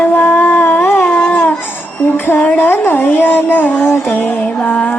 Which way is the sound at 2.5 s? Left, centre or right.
Left.